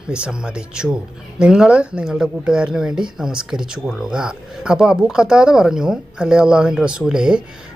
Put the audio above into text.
വിസമ്മതിച്ചു. നിങ്ങൾ നിങ്ങളുടെ കൂട്ടുകാരന് വേണ്ടി നമസ്കരിച്ചു കൊള്ളുക. അപ്പോൾ അബൂ ഖതാദ പറഞ്ഞു, അല്ലേ അള്ളാഹുവിൻ റസൂലേ,